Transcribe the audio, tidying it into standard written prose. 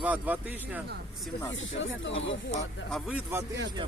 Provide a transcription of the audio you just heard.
2 тижня 17. А ви 2 тижні.